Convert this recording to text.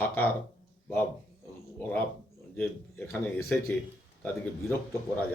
থাকার বা ওরা যে এখানে এসেছে তাদেরকে বিরক্ত করা।